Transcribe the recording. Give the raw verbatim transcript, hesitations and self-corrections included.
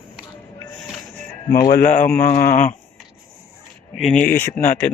Mawala ang mga iniisip natin.